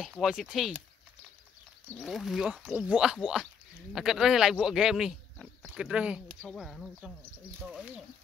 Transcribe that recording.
Voice City អូញក់វក់វក់អត់គិតរើសឡៃវក់ហ្គេមនេះអត់គិតរើស ឈប់អានោះចង់ស្អីតអី។